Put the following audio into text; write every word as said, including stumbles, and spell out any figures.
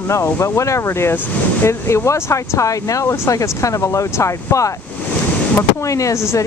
Know, but whatever it is, it, it was high tide. Now it looks like it's kind of a low tide. But my point is, is that